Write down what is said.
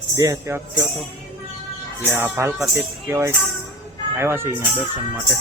દેહ ત્યાગ થયો હતો, એટલે આ ભાલકા તીર્થ કહેવાય. આવ્યા છે અહીંયા દર્શન માટે.